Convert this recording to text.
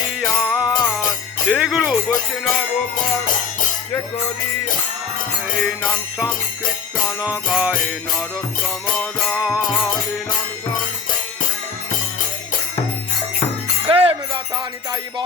শ্রী গুরু বৈষ্ণব যে করিয়া এই নাম সংকীর্তন গায়ে নরোত্তম দাস। নাম প্রেম দাতা নিতাই।